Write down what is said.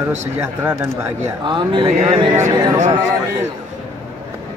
Harus sejahtera dan bahagia. Amin. Amin.